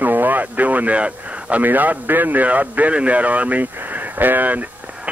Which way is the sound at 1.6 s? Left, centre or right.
Right.